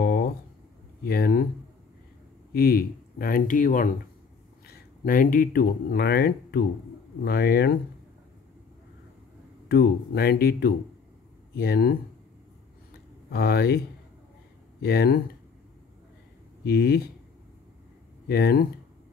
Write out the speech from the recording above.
O N E 91, 92, 9 2 9 2 92 N I N E N.